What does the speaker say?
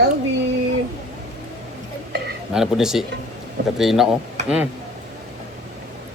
Elvie! Nana po ni si Katrina, oh.